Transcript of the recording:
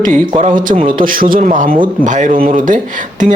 করা হচ্ছে মূলত সুজন মাহমুদ ভাইয়ের অনুরোধে। তিনি